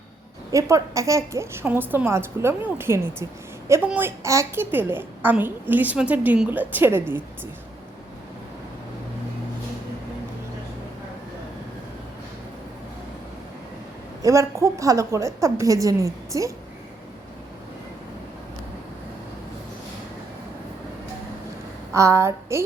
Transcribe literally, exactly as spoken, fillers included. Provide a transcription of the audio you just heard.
এরপর একে একে সমস্ত মাছগুলো আমি উঠিয়ে নিচ্ছি এবং ওই একই তেলে আমি ইলিশ মাছের ডিমগুলো ছেড়ে দিচ্ছি। এবার খুব ভালো করে তা ভেজে নিচ্ছি। আর এই।